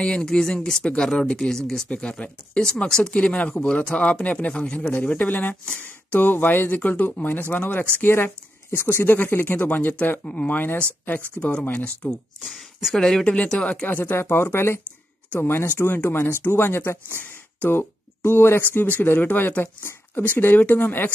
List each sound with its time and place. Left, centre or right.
0.0 s speech: centre; by 10.2 s left
10.2 s speech: centre
10.5 s speech: left
12.4 s speech: centre
13.2 s speech: centre
13.8 s speech: left
14.1 s speech: left